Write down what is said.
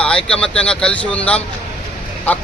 ఐకమత్యంగా కలిసి ఉందాం.